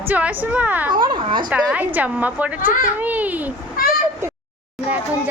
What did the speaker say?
চশমা, তাই জাম্মা পড়েছো তুমি। আমরা এখন।